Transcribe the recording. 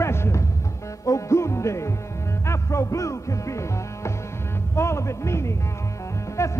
Ogunde, Afro Blue can be. All of it meaning.